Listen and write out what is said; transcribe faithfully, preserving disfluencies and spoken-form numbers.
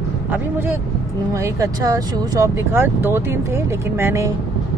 अभी मुझे एक अच्छा शू शॉप दिखा, दो तीन थे, लेकिन मैंने।